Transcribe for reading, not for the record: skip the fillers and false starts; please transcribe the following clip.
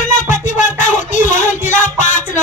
पतिव्रता होती म्हणून तिला 5.